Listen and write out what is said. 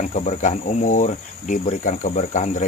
Keberkahan umur, diberikan keberkahan.